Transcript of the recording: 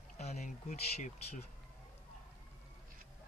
And in good shape too.